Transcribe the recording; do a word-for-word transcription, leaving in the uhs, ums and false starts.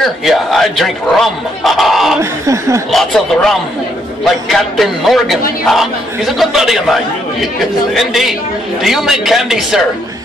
Yeah, I drink rum. Lots of the rum. Like Captain Morgan. Ah, he's a good buddy of mine. Indeed. Do you make candy, sir?